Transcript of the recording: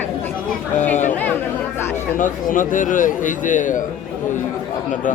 থাকবে। সেই জন্যই আমরা মূলত আসা। ওনাদের এই যে এই আপনার।